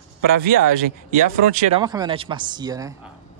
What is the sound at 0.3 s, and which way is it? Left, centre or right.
Speech, right.